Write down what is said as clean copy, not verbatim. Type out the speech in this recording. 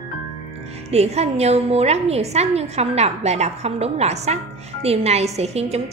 Điển hình như mua rất nhiều sách nhưng không đọc và đọc không đúng loại sách. Điều này sẽ khiến chúng